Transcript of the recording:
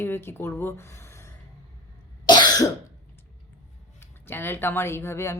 কী করবো, চ্যানেলটা আমার এইভাবে আমি।